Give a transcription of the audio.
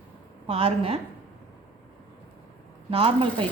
பாருங்கள், நார்மல்.